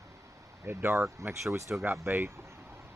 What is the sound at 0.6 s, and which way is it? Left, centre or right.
Speech, right.